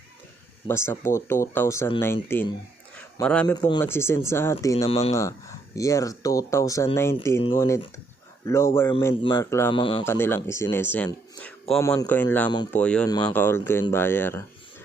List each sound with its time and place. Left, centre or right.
0.7 s speech: centre
2.9 s a sound: centre
3.5 s speech: centre
5.7 s speech: centre
9.7 s speech: left
10.0 s speech: centre